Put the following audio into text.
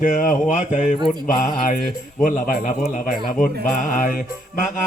เจอหัวใจวุ่นวายวุ่นละใบละวุ่นละใบละวุ่นวายมัก